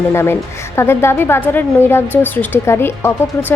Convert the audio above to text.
নামেন। তাদের দাবি, বাজারের নৈরাজ্য সৃষ্টিকারী অপপ্রচার।